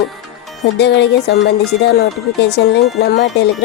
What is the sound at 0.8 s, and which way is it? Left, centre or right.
Speech, left.